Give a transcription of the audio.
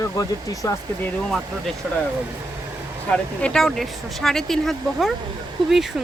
গজের টিস্যু আজকে দিয়ে দেবো মাত্র 150 টাকা গজে, 3.5। এটাও 150, 3.5 হাত বহর, খুবই সুন্দর।